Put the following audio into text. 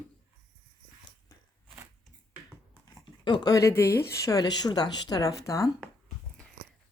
Yok, öyle değil. Şöyle şuradan, şu taraftan.